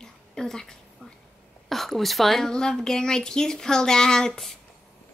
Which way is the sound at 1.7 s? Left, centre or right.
Centre.